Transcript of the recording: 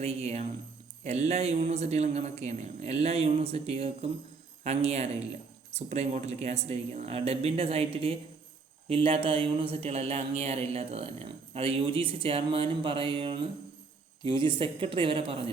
ഇരിക്കുകയാണ്. എല്ലാ യൂണിവേഴ്സിറ്റികളും കണക്ക് തന്നെയാണ്. എല്ലാ യൂണിവേഴ്സിറ്റികൾക്കും അംഗീകാരമില്ല. സുപ്രീം കോടതിയിൽ കേസിലിരിക്കുന്നത്. ആ ഡെബിന്റെ സൈറ്റിൽ ഇല്ലാത്ത യൂണിവേഴ്സിറ്റികളെല്ലാം അംഗീകാരം ഇല്ലാത്തത് തന്നെയാണ്. അത് UGC ചെയർമാനും പറയുകയാണ്, UGC secretary വരെ പറഞ്ഞു.